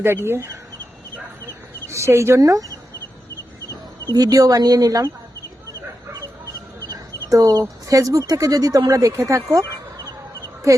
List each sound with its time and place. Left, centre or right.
0.0 s speech: right
1.9 s speech: right
4.1 s speech: right
6.9 s chicken: right
7.9 s speech: right